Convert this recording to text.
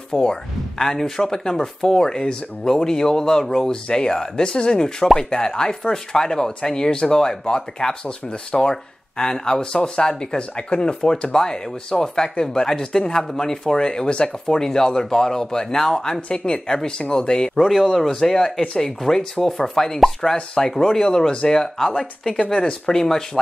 4. And nootropic number 4 is Rhodiola rosea. This is a nootropic that I first tried about 10 years ago. I bought the capsules from the store and I was so sad because I couldn't afford to buy it. It was so effective, but I just didn't have the money for it. It was like a $40 bottle, but now I'm taking it every single day. Rhodiola rosea, it's a great tool for fighting stress. Like Rhodiola rosea, I like to think of it as pretty much